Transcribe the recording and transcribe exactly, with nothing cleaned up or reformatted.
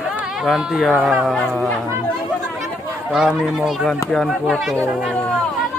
Gantian. Kami mau gantian foto.